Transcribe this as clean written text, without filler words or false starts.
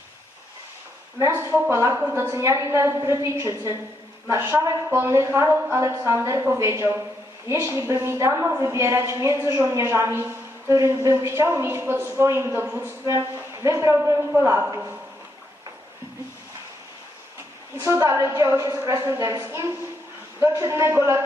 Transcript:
Męstwo Polaków doceniali nawet Brytyjczycy. Marszałek polny Harold Alexander powiedział: Jeśli by mi dano wybierać między żołnierzami, których bym chciał mieć pod swoim dowództwem, wybrałbym Polaków. I co dalej działo się z Krasnodębskim? Do czynnego